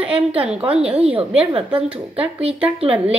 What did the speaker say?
Em cần có những hiểu biết và tuân thủ các quy tắc luật lệ.